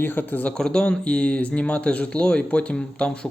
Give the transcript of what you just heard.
Їхати за кордон і знімати житло, і потім там шукати.